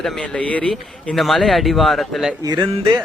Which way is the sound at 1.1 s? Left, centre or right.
Centre.